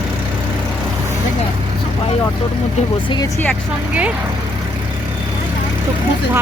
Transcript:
সবাই অটোর মধ্যে বসে গেছি একসঙ্গে, তো খুব ভালো।